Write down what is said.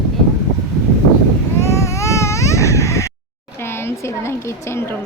Friends, இதுதான் kitchen room.